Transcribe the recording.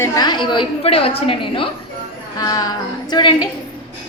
ఇగో ఇప్పుడే వచ్చిన నేను. చూడండి.